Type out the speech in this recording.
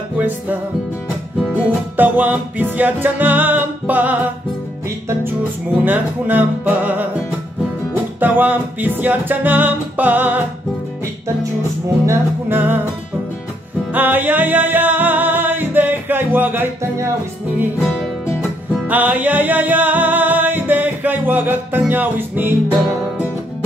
Cuesta. Ujtawanpis yachananpaq, pitachus munakunanpaq. Ujtawanpis yachananpaq, pitachus munakunanpaq. Ay, ay, ay, ay, dejay waqayta ñawisniyta. Ay, ay, ay, ay, dejay waqaqta ñawisniyta.